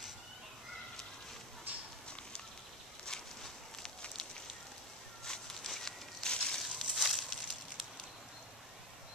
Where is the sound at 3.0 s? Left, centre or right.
Centre.